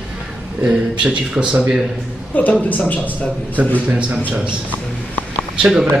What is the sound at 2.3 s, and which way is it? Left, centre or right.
Speech, left.